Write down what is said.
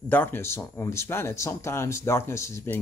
darkness on this planet. Sometimes darkness is being